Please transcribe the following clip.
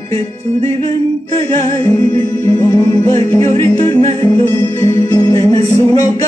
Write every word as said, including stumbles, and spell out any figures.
Che tu diventerai come un vecchio ritornello e nessuno.